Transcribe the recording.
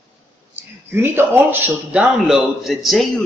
You need also to download the